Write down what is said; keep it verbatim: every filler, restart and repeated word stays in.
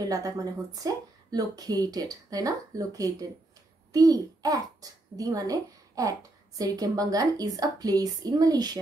Terletak মানে হচ্ছে located, তাই না? লোকেটেড। দি, অ্যাট, দি মানে at. Seri Kembangan is a place in Malaysia.